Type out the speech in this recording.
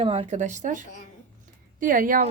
Arkadaşlar. Diğer yavru.